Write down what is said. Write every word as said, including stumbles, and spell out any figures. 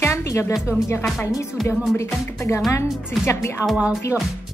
tiga belas Bom di Jakarta ini sudah memberikan ketegangan sejak di awal film.